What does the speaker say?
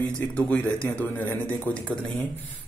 एक दो कोई रहते हैं तो इन्हें रहने दें, कोई दिक्कत नहीं है।